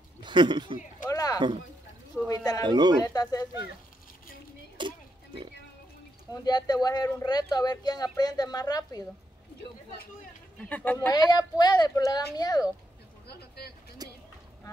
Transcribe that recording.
Hola. Subite la bicicleta, Ceci. Un día te voy a hacer un reto a ver quién aprende más rápido. Como ella puede, pero le da miedo.